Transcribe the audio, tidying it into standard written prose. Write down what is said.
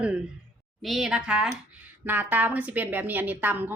นี่นะคะ หน้าตามันก็สิเป็นแบบนี้ อันนี้ตำของ